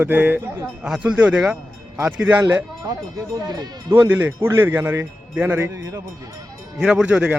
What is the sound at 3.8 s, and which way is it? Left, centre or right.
A man's voice, right.